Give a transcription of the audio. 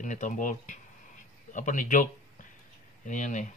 Ini tombol apa nih, jog ininya nih.